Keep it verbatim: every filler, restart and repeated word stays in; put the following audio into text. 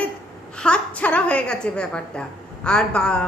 হাত ছাড়া হয়ে গেছে ব্যাপারটা। আর।